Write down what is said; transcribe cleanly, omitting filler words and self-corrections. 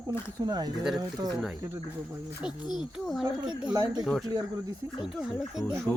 কোনো কিছু নাই, ভিতরে কিছু নাই। কেটে দিব ভাই। দেখি একটু ভালো করে লাইনটা একটু ক্লিয়ার করে দিছি। একটু ভালো করে।